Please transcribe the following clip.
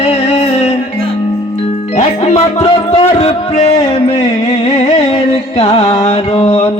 একমাত্র তোর প্রেমের কারণে।